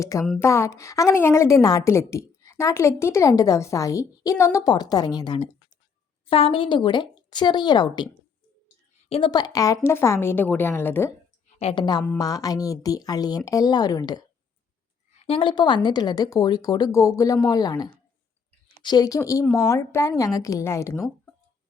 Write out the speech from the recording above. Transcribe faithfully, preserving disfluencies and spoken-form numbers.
Welcome back. അങ്ങനെ ഞങ്ങളിതേ നാട്ടിലെത്തി. നാട്ടിലെത്തിയിട്ട് രണ്ട് ദിവസമായി. ഇന്നൊന്ന് പുറത്തിറങ്ങിയതാണ്, ഫാമിലീന്റെ കൂടെ ചെറിയൊരു ഔട്ടിങ്. ഇന്നിപ്പോൾ ഏട്ടന്റെ ഫാമിലീന്റെ കൂടെയാണുള്ളത്. ഏട്ടന്റെ അമ്മ, അനിയത്തി, അളിയൻ എല്ലാവരും ഉണ്ട്. ഞങ്ങളിപ്പോൾ വന്നിട്ടുള്ളത് കോഴിക്കോട് ഗോകുലം മോളിലാണ്. ശരിക്കും ഈ മോൾ പ്ലാൻ ഞങ്ങൾക്കില്ലായിരുന്നു.